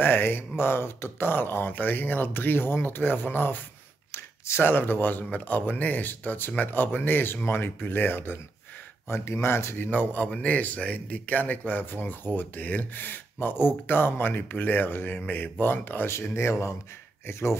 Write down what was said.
Bij, maar het totaal aantal gingen er 300 weer vanaf. Hetzelfde was het met abonnees, dat ze met abonnees manipuleerden. Want die mensen die nou abonnees zijn, die ken ik wel voor een groot deel. Maar ook daar manipuleren ze mee. Want als je in Nederland, ik geloof.